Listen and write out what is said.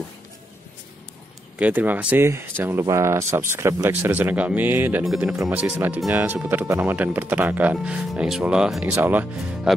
Oke, terima kasih. Jangan lupa subscribe, like, share channel kami, dan ikuti informasi selanjutnya seputar tanaman dan peternakan. Nah, insya Allah.